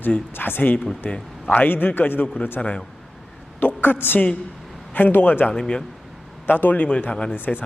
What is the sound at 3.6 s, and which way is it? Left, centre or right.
A woman's voice, left.